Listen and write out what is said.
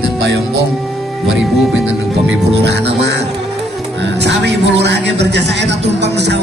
Bayongbong 2000 pinten upami Ibu Lurahna mah. Nah, sami Ibu Lurah ge berjasa eta tumpeng.